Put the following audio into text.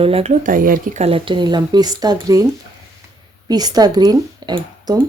লাগলো, তাই আর কি কালারটা নিলাম, পিস্তা গ্রিন, পিস্তা গ্রিন একদম।